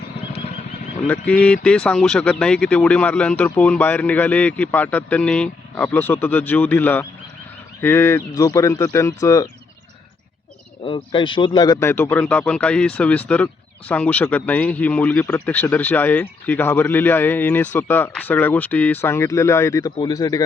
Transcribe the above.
नक्की ते सांगू शकत नाही की ते उडी मारल्यानंतर पोहून बाहेर निघाले की पाटात त्यांनी आपला स्वतःचा जीव दिला. हे जोपर्यंत त्यांचं काही शोध लागत नाही तोपर्यंत आपण काही सविस्तर सांगू शकत नाही. ही मुलगी प्रत्यक्षदर्शी आहे, ही घाबरलेली आहे, हिने स्वतः सगळ्या गोष्टी सांगितलेल्या आहेत इथं पोलीस या ठिकाणी.